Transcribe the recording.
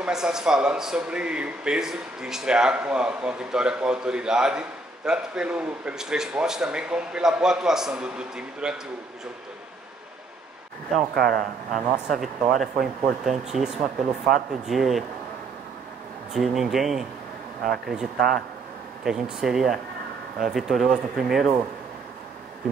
Começasse falando sobre o peso de estrear com a vitória com a autoridade, tanto pelos três pontos também como pela boa atuação do time durante o jogo todo. Então, cara, a nossa vitória foi importantíssima pelo fato de ninguém acreditar que a gente seria vitorioso no primeiro